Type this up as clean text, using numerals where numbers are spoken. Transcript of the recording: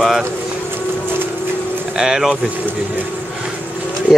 But I love it to be here.